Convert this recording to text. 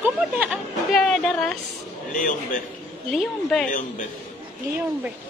Como da ras? Leonberg. Leonberg. Leonberg. Leonberg.